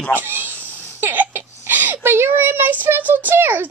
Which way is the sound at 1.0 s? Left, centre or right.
Right.